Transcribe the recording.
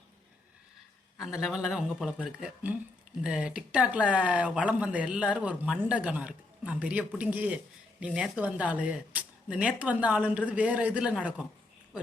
அந்த லெவலில் தான் உங்கள் பொழப்பு இருக்குது. இந்த டிக்டாக்ல வளம் வந்த எல்லாரும் ஒரு மண்டை கணம் இருக்குது. நான் பெரிய பிடுங்கி, நீ நேற்று வந்த ஆள், இந்த நேற்று வந்த ஆளுன்றது வேறு இதில் நடக்கும்.